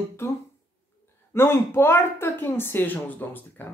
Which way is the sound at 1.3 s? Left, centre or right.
Left.